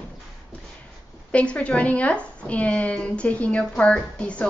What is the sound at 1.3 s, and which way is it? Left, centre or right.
A woman's voice, centre.